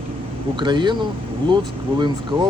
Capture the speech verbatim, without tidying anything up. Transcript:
Україну, в Луцьк, Волинська область.